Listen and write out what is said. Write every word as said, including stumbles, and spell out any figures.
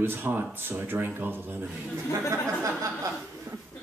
Was hot, so I drank all the lemonade.